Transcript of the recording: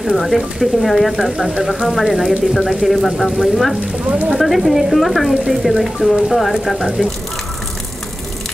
ので、ぜひね、おやつあったの方まで投げていただければと思います。またですね、クマさんについての質問等ある方、ぜひ。